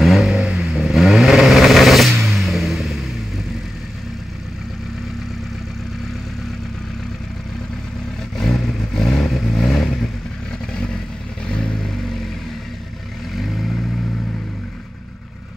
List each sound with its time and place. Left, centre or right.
0.0 s vehicle: centre
8.4 s vehicle: centre
10.7 s vehicle: centre
13.4 s vehicle: centre